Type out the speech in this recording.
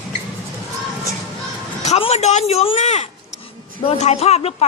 คำว่าโดนอยู่ข้างหน้า โดนถ่ายภาพหรือเปล่า